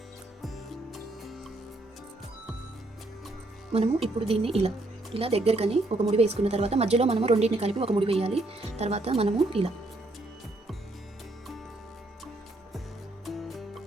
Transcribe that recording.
మనము ఇప్పుడు దీన్ని ఇలా ఇలా దగ్గరకని ఒక ముడి వేసుకున్న తర్వాత మధ్యలో మనము రెండింటిని కలిపి ఒక ముడి వేయాలి. తర్వాత మనము ఇలా.